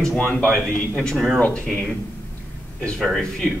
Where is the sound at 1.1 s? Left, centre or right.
Centre.